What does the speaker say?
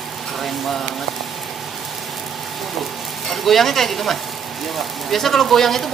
Keren banget. Waduh, harus goyangnya kayak gitu, Mas? Iya, Pak. Biasa kalau goyang itu.